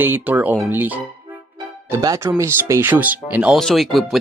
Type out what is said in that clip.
Day tour only. The bathroom is spacious and also equipped with